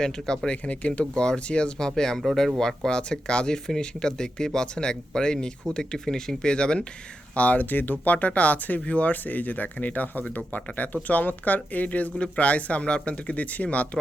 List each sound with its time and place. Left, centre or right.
0.0 s speech: centre
0.5 s speech: left
1.1 s speech: left
7.3 s speech: left
8.8 s speech: left
9.1 s speech: left
12.1 s speech: left